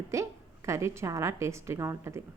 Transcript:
అయితే కర్రీ చాలా టేస్టీగా ఉంటుంది.